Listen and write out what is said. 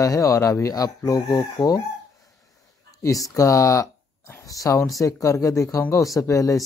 है। और अभी आप लोगों को इसका साउंड चेक करके दिखाऊंगा। उससे पहले।